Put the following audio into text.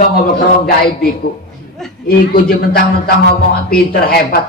Ngobrol karo gaib iku. Iku je mentang-mentang ngomong pinter hebat.